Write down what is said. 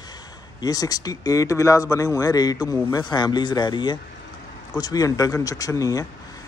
ये 68 विलास बने हुए हैं ready to move में, फैमिलीज रह रही है, कुछ भी अंडर कंस्ट्रक्शन नहीं है।